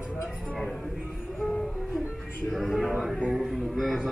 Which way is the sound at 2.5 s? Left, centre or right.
Centre.